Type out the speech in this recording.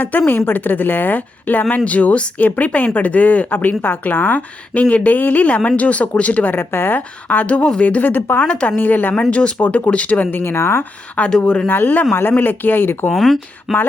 மேம்படுத்துறதுல lemon juice எப்படி பயன்படுது அப்படின்னு பார்க்கலாம். நீங்கள் டெய்லி லெமன் ஜூஸை குடிச்சிட்டு வர்றப்ப, அதுவும் வெது வெதுப்பான தண்ணியில் லெமன் ஜூஸ் போட்டு குடிச்சிட்டு வந்தீங்கன்னா அது ஒரு நல்ல மலமிளக்கியாக இருக்கும்.